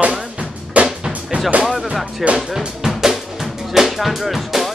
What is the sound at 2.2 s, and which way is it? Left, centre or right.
Speech, centre.